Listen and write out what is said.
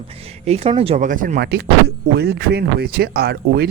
এই কারণে জবা গাছের মাটি খুবই ওয়েল ড্রেন হয়েছে। Are well